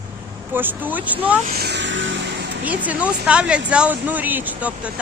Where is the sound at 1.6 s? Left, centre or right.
Right.